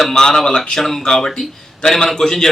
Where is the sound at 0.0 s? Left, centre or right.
Centre.